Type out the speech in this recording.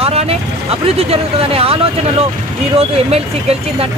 ద్వారానే అభివృద్ధి జరుగుతుందనే ఆలోచనలో ఈరోజు ఎమ్మెల్సీ గెలిచిందంటే.